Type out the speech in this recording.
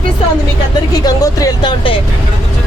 అనిపిస్తుంది మీకు అందరికీ గంగోత్రి వెళ్తా ఉంటే?